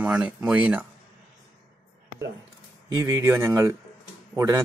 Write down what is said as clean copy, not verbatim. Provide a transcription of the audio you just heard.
ആണ് മൊയ്ന. ഈ വീഡിയോ ഞങ്ങൾ ഉടനെ.